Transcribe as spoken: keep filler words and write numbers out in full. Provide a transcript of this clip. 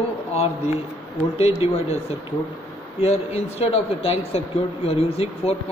Or the voltage divider circuit. Here instead of a tank circuit you are using four.